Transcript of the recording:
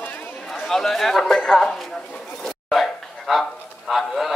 เอาเลย คนไหมครับ นะครับขาดเหลืออะไร